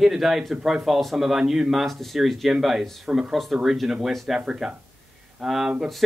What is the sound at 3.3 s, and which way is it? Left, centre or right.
Speech, centre.